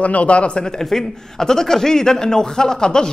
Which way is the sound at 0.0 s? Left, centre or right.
Left.